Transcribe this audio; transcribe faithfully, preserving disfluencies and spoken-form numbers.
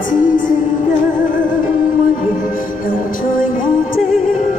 只剩得溫軟留在我的。